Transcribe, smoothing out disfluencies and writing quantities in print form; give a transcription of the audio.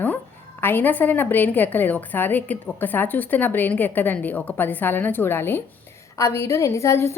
అయినా సరే నా బ్రెయిన్కి ఎక్కలేదు. ఒక్కసారి చూస్తే నా బ్రెయిన్కి ఎక్కదండి, ఒక 10 సార్లైనా చూడాలి. ఆ వీడియోని ఎన్నిసార్లు చూసినా.